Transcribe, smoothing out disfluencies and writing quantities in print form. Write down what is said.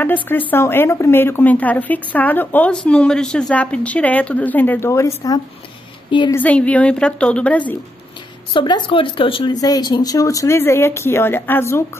Descrição e no primeiro comentário fixado os números de zap direto dos vendedores, tá? E eles enviam aí pra todo o Brasil. Sobre as cores que eu utilizei, gente, eu utilizei aqui, olha, azul.